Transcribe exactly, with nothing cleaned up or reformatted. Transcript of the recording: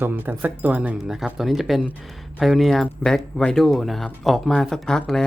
ชมกันสักตัวหนึ่งนะครับ ตัวนี้จะเป็น Pioneer Black Widow นะครับ ออกมาสักพักแล้ว